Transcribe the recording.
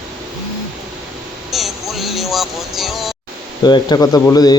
তো একটা কথা বলে দিই।